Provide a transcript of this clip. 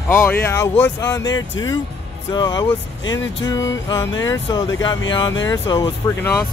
Oh yeah, I was on there too. So I was in the tune on there, so they got me on there, so it was freaking awesome.